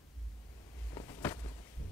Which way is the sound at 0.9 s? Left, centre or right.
Centre.